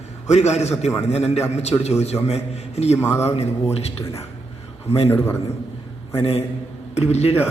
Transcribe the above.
ഒരു കാര്യം സത്യമാണ്. ഞാൻ എന്റെ അമ്മച്ചിയോട് ചോദിച്ചു, അമ്മേ എനിക്ക് മാതാവിനെ ഇതുപോലെ ഇഷ്ടമില്ല. അമ്മ എന്നോട് പറഞ്ഞു, മോനെ ഒരു വലിയ